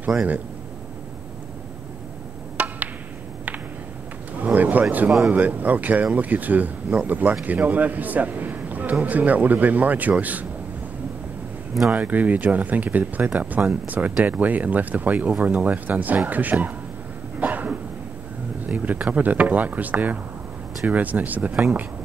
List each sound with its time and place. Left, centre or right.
2.5 s a sound: right
4.4 s a sound: right
5.3 s speech: right
11.9 s speech: right
17.4 s dog: right
18.7 s speech: right